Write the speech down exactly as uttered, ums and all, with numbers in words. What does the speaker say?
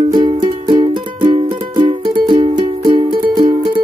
(no speech)